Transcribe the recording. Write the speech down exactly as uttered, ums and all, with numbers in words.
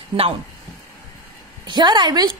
Noun. Here I will